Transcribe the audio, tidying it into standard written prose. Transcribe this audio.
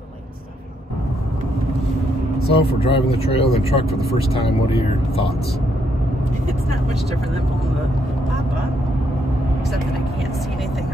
So for driving the trailer and truck for the first time, what are your thoughts? It's not much different than pulling the pop-up, except that I can't see anything.